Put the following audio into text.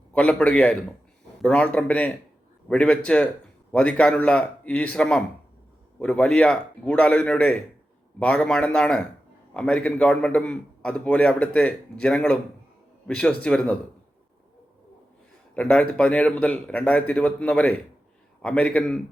കൊല്ലപ്പെടുകയായിരുന്നു. Donald ട്രംപിനെ വെടിവെച്ച് വധിക്കാനുള്ള ഈ ശ്രമം ഒരു വലിയ ഗൂഢാലോചനയുടെ ഭാഗമാണെന്നാണ് അമേരിക്കൻ ഗവൺമെൻറ്റും അതുപോലെ അവിടുത്തെ ജനങ്ങളും വിശ്വസിച്ച് വരുന്നത്. 2017 മുതൽ 2021 വരെ അമേരിക്കൻ